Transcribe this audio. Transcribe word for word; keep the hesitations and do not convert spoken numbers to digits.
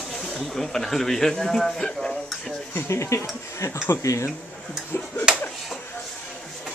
Yung panalo yan. Okay yan.